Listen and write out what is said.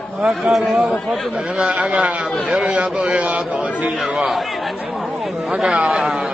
Ah, caro, là, go fato. Anca, iero andato a decide qua. Anca